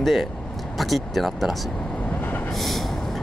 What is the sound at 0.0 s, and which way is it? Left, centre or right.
Speech, centre.